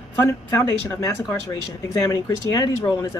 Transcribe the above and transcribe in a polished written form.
Foundation of Mass Incarceration, Examining Christianity's Role in Its